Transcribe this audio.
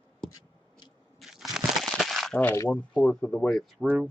All right, 1/4 of the way through.